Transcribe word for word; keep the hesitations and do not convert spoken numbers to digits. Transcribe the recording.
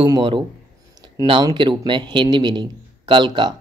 Tomorrow noun के रूप में हिंदी मीनिंग कल का।